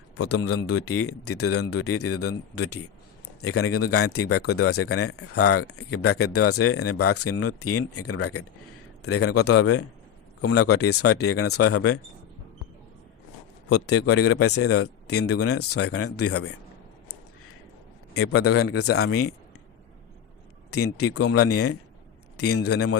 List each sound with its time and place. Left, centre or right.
0.2 s a man's voice: left
13.7 s speech: left
18.1 s a man's voice: left
20.7 s speech: left